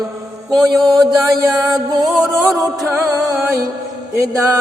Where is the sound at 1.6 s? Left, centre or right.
Right.